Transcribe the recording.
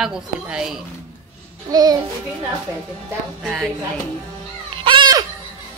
Kos ke tai.